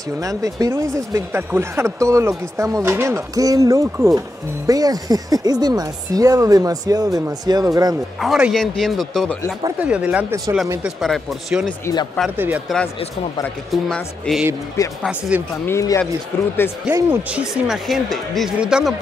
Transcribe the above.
Pero es espectacular todo lo que estamos viviendo. ¡Qué loco! Vean, es demasiado, demasiado, demasiado grande. Ahora ya entiendo todo. La parte de adelante solamente es para porciones y la parte de atrás es como para que tú más pases en familia, disfrutes. Y hay muchísima gente disfrutando.